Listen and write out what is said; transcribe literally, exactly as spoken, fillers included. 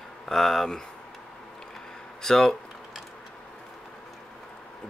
Um, so.